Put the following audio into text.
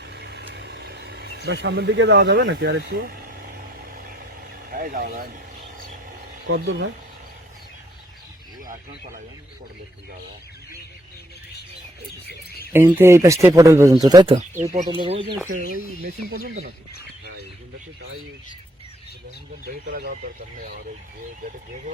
ভাই, সামনের দিকে যাওয়া যাবে নাকি আর একটু? হ্যাঁ, যাওয়া যায়। কতদূর ভাই? এখন চালাই যান, পটল একটু যাওয়া। এই থেকে এই পাশ থেকে পটল পর্যন্ত, তাই তো? এই পটলের ওই যে ওই মেশিন পর্যন্ত নাকি? হ্যাঁ, এইখানটাতে তাই বেশি তারা যাওয়ার দরকার নেই। আমার ওই যে।